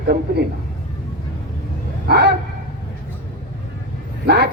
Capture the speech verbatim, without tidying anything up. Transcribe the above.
ಕಂಪನಿನ? ಆ? ನಾಲ್ಕು.